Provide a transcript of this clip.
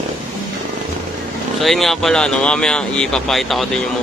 So yun nga pala, no, mamaya ipapakita ko din yung